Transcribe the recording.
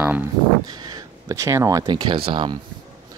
The channel, I think, has